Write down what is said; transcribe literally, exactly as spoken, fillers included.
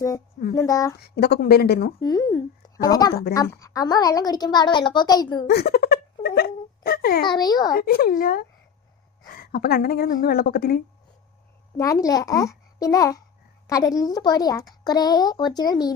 ഉം. എന്താ? ഇതൊക്കെ കുമ്പയിലുണ്ടായിരുന്നു. ഉം. എന്നിട്ട് അമ്മ- തമ്പുരാനെ. അം- അമ്മ വെള്ളം കുടിക്കുമ്പോ അവിടെ വെള്ളപ്പൊക്കായിരുന്നു, അറിയുവോ? ഇല്ല. അപ്പൊ കണ്ണൻ എങ്ങനെ നിന്ന് വെള്ളപ്പൊക്കത്തില്? ഞാനില്ലേ, ഏ, പിന്നെ കടലിൽ പോലെയാ കൊറേ ഒറിജിനൽ മീൻ.